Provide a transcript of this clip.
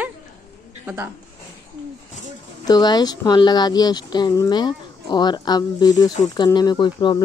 बता। तो guys phone लगा दिया स्टैंड में और अब वीडियो शूट करने में कोई प्रॉब्लम।